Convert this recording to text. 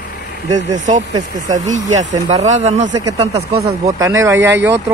Desde sopes, quesadillas, embarradas, no sé qué tantas cosas, botanero, allá hay otro.